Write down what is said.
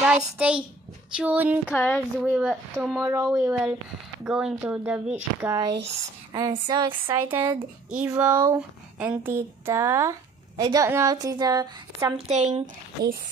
Guys, stay tuned cause tomorrow we will go into the beach, guys. I'm so excited. Evo and Tita. I don't know, Tita, something is.